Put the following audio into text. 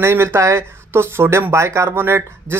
नहीं मिलता है तो सोडियम बाइकार्बोनेट जिस